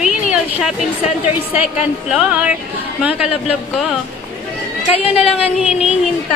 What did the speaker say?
Quirino Shopping Center, second floor. Mga kalablab ko. Kayo na lang ang hinihintay.